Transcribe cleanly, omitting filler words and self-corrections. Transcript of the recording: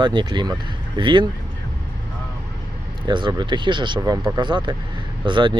Задній клімат. Я зроблю тихіше, щоб вам показати. Задній.